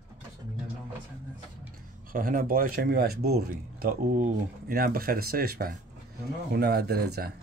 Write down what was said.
خب، هنه باید کمی وش بری تا او اینم بخره سهش په. اون 90 درجه.